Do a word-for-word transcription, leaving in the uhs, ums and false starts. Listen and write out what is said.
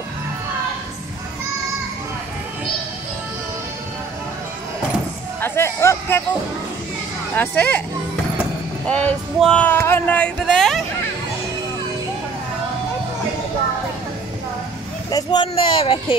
That's it. Oh, careful. That's it. There's one over there. There's one there, Becky.